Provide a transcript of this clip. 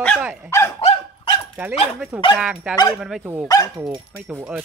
ด้วย จารี่มันไม่ถูกทางจารี่มันไม่ถูกไม่ถูกไม่ถูกเออ